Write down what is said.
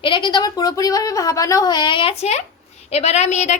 এটা কিন্তু আমার পুরোপুরিভাবে ভাপানো হয়ে গেছে। এবার আমি এটা